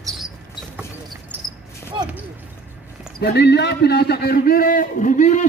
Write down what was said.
Vanilla, pinasa kay Romero. Romero.